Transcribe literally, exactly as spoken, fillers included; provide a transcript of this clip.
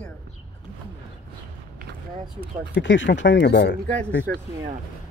Can I ask you a question? He keeps complaining about it. Listen, you guys have stressed me out.